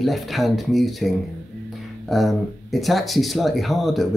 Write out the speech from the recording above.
Left hand muting. It's actually slightly harder.